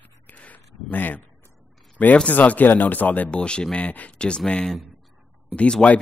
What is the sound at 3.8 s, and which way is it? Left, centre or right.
Speech, left.